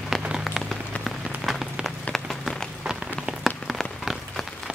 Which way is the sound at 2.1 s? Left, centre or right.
Centre.